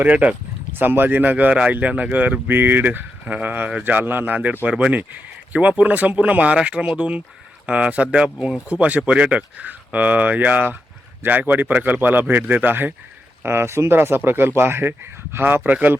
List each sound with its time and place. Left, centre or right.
0.0 s speech: right
0.7 s speech: right
13.4 s speech: right